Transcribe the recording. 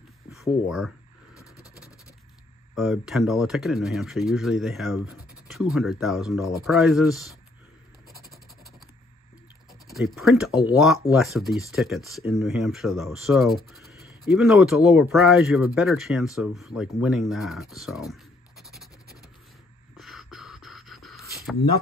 for a $10 ticket in New Hampshire. Usually they have $200,000 prizes. They print a lot less of these tickets in New Hampshire, though. So even though it's a lower prize, you have a better chance of, like, winning that. So nothing.